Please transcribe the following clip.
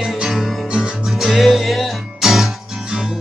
Yeah.